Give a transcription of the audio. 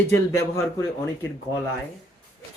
Jail ব্যবহার করে অনেকের গলায়।